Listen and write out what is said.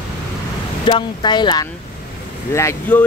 Chân tay lạnh là vui.